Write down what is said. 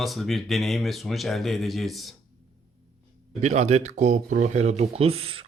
Nasıl bir deneyim ve sonuç elde edeceğiz? Bir adet GoPro Hero 9.